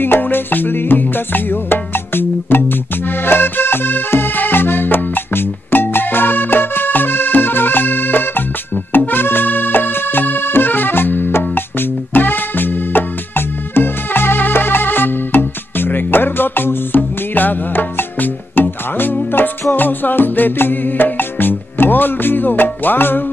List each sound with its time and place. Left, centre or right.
0.0 s music: left